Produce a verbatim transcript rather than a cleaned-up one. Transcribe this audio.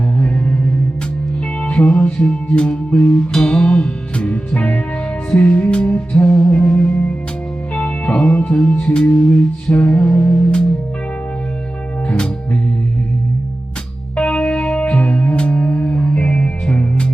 เพราะฉันยังไม่พร้อมที่จะเสียเธอ เพราะทั้งชีวิตฉัน ก็มี แค่ เธอ